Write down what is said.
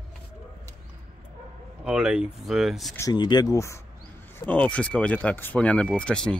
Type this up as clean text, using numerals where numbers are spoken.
Olej w skrzyni biegów. No, wszystko będzie tak wspomniane było wcześniej.